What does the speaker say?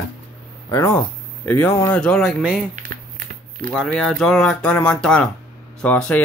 I know. If you don't want to draw like me, you gotta be a draw like Tony Montana. So I'll see you.